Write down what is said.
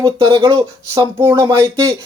ಉತ್ತರಗಳು, ಸಂಪೂರ್ಣ ಮಾಹಿತಿ.